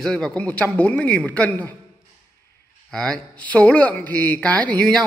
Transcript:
Rơi vào có 140.000 một cân thôi. Đấy, số lượng thì cái thì như nhau.